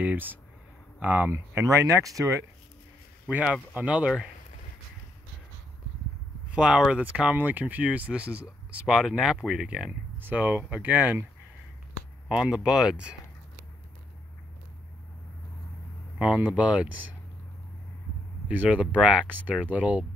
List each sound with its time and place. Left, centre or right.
0.0 s speech: right
1.3 s speech: right
3.7 s speech: centre
6.5 s speech: centre
6.9 s speech: centre
10.1 s speech: right
12.3 s speech: centre
16.3 s speech: centre
18.5 s speech: centre